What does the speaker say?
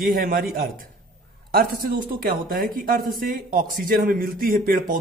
ये है हमारी अर्थ। अर्थ से दोस्तों क्या होता है कि अर्थ से ऑक्सीजन हमें मिलती है, पेड़ पौधों।